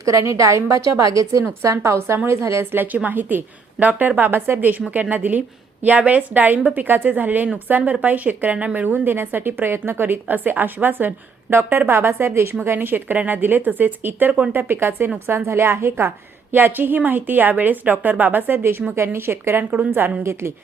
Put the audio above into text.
शेतकऱ्यांनी डाळिंबाच्या बागेचे नुकसान पावसामुळे झाले असल्याची माहिती डॉक्टर बाबासाहेब देशमुख यांना दिली. यावेळेस डाळिंब पिकाचे झालेले नुकसान भरपाई शेतकऱ्यांना मिळवून देण्यासाठी प्रयत्न करीत असे आश्वासन डॉक्टर बाबासाहेब देशमुख यांनी शेतकऱ्यांना दिले. तसेच इतर कोणत्या पिकाचे नुकसान झाले आहे का याचीही माहिती यावेळेस डॉक्टर बाबासाहेब देशमुख यांनी शेतकऱ्यांकडून जाणून घेतली.